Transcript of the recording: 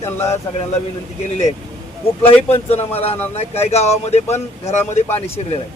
त्यांना सगळ्यांना विनंती केलेली आहे, कुठलाही पंचनामा राहणार नाही. काही गावामध्ये पण घरामध्ये पाणी शिरलेलं आहे.